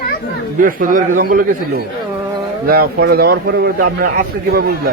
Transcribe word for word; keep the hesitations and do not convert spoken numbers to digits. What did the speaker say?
বৃহস্পতিবার কি জঙ্গলে গেছিল? যা পরে যাওয়ার পরে পরে আপনি আজকে কিভাবে বুঝলেন?